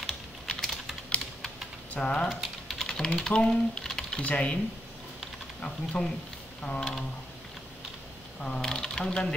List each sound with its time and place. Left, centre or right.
0.5 s typing: centre
2.0 s speech: centre
2.2 s speech: centre
4.2 s speech: left
5.6 s speech: centre
8.4 s speech: centre